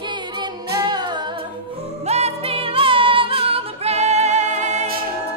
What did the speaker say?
Get enough. Must be love on the brain.